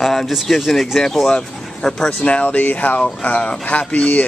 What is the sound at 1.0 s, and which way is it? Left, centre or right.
Speech, centre.